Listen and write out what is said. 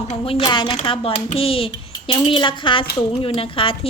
ของคุณยายนะคะ บอนที่ยังมีราคาสูงอยู่นะคะที่